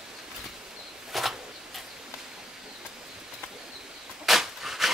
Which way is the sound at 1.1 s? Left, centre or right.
Centre.